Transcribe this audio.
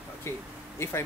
Okay, if I